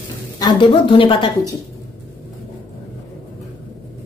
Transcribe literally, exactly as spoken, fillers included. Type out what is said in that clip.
আর দেবো ধনে পাতা কুচি।